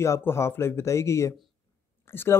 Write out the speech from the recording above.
आपको half life बताई गई है। इसके अलावा।